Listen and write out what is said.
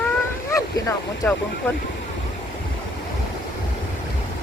ดพี่น้องหมู่เจ้าเบิ่งคน